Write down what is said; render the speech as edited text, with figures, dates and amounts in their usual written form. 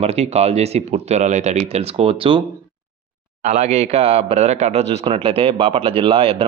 నెంబర్కి కాల్ చేసి పూర్తి వివరాలు అయితే అడిగి తెలుసుకోవచ్చు. అలాగే ఇక బ్రదర్ యొక్క అడ్రస్ చూసుకున్నట్లయితే బాపట్ల జిల్లా.